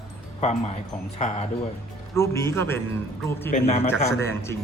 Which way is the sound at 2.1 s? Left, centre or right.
Centre.